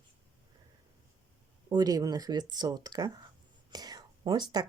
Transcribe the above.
У рівних відсотках. Ось так.